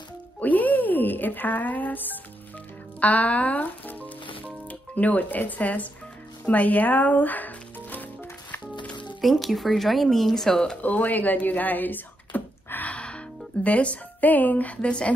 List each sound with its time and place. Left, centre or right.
0.4 s speech: left
3.0 s music: left
9.2 s speech: centre
10.8 s speech: left
12.9 s music: left
13.7 s speech: left